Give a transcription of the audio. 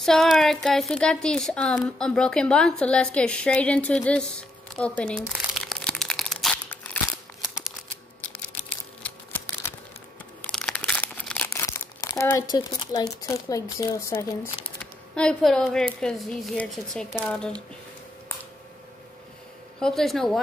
So alright guys, we got these Unbroken Bonds, so let's get straight into this opening. That took like 0 seconds. Let me put it over here because it's easier to take out. Hope there's no water.